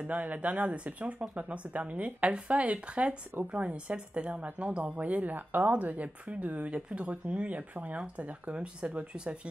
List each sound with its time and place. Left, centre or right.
0.0 s a woman's voice: right